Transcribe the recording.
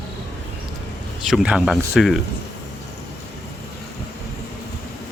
ชุมทางบางซื่อ